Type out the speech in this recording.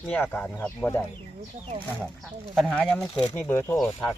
มีอาการครับบ่ได้ นะครับปัญหายังมันเกิดมีเบอร์โทรทัก